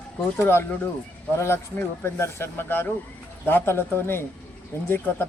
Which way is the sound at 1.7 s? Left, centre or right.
Left.